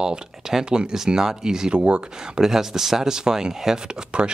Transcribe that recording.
Tantalum is not easy to work, but it has the satisfying heft of precious